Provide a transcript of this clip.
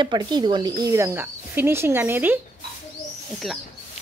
ఇప్పటికీ ఇదిగోండి ఈ విధంగా ఫినిషింగ్ అనేది ఇట్లా.